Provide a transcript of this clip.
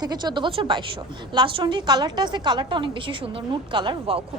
থেকে 14 বছর 2200। Last one যে কালারটা আছে, কালারটা অনেক বেশি সুন্দর, নুড কালার, wow, খুব।